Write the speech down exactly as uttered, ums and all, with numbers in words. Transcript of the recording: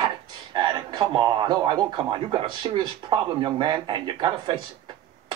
Addict. Addict, come on. No, I won't come on. You've got a serious problem, young man, and you gotta face it.